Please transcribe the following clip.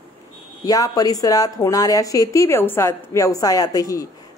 या परिसरात होणाऱ्या शेती व्यवसायातही.